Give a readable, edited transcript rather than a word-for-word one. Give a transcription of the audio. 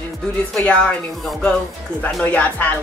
Just do this for y'all and then we gonna go, cause I know y'all tired of